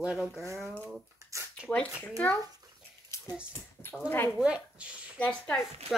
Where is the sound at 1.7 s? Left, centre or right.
Left.